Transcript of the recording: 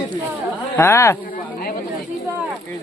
হ্যাঁ।